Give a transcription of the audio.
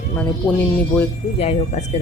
মানে পনির নিবো একটু। যাই হোক, আজকে।